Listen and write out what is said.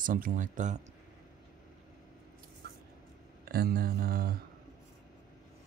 Something like that. And then